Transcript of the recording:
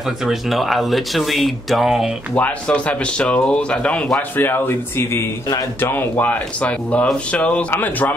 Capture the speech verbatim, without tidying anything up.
Netflix original. I literally don't watch those type of shows. I don't watch reality T V, and I don't watch like love shows. I'm a drama